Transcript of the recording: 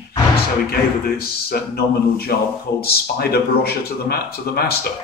So he gave her this nominal job called spider brusher to the master.